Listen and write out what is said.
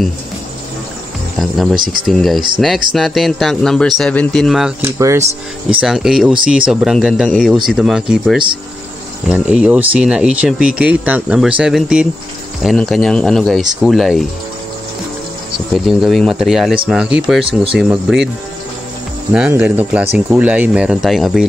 Tank number 16 guys. Next natin, tank number 17 mga keepers. Isang AOC, sobrang gandang AOC to mga keepers. Ayan, AOC na HMPK, tank number 17. Ayan ang kanyang ano guys, kulay. So pwede yung gawing materyales mga keepers kung gusto nyo mag-breed ng ganitong klaseng kulay. Meron tayong available.